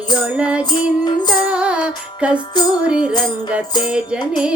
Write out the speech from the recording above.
ಒಳಗಿಂದ ಕಸ್ತೂರಿ ರಂಗ ತೇಜನೆ.